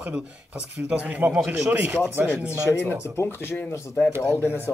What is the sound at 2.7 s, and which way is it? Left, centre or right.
Speech, left.